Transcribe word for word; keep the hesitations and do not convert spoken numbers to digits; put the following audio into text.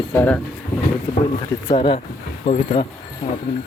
चारा, बैलगाडी चारा, पवित्र।